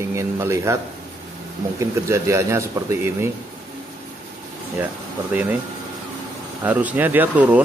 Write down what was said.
Ingin melihat mungkin kejadiannya seperti ini ya, seperti ini. Harusnya dia turun.